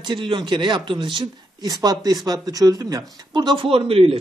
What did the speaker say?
Trilyon kere yaptığımız için ispatlı ispatlı çözdüm ya. Burada formülüyle.